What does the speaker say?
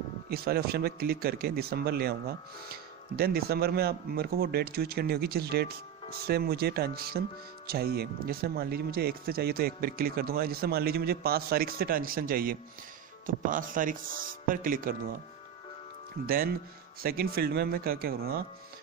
इस वाले ऑप्शन पर क्लिक करके दिसंबर ले आऊँगा। Then दिसंबर में आप मेरे को वो डेट चूज करनी होगी जिस डेट से मुझे ट्रांजेक्शन चाहिए। जैसे मान लीजिए मुझे 1 से चाहिए तो 1 पर क्लिक कर दूंगा। जैसे मान लीजिए मुझे 5 तारीख से ट्रांजेक्शन चाहिए तो 5 तारीख पर क्लिक कर दूंगा। Then second field में मैं क्या क्या करूँगा,